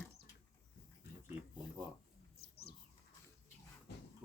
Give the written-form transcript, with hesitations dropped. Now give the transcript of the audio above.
FC ผมก็